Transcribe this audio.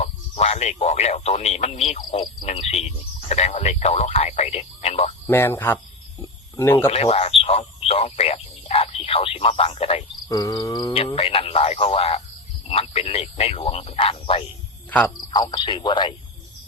ว่าเลขออกแล้วตัวนี้มันมี614นี่แสดงว่าเลขเก่าเราหายไปเด้แม่นบ่ แมนครับ1กับ6 ผมก็เลยว่า228นี่อาจสิเขาสิมาบังก็ได้ อืม เก็บไปนั่นหลายเพราะว่ามันเป็นเลขในหลวงอ่านไว้ ครับ เขาก็ซื้อบ่ได้